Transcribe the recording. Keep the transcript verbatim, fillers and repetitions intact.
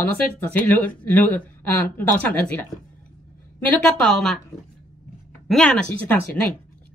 Nó sẽ sẽ lưu lưu à đào sang đến gì了？没路个包嘛，伢嘛是去当是内。